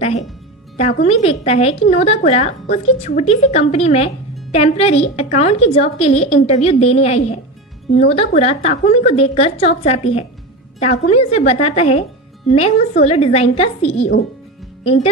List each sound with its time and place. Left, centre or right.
0.7 s a woman's voice: centre